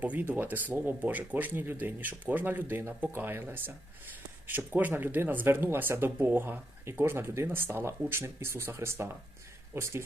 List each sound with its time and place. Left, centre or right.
0.0 s speech: right